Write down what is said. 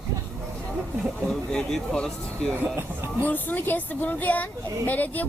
Oğlum ehliyet parası çıkıyor ha. Bursunu kesti. Bunu duyan belediye.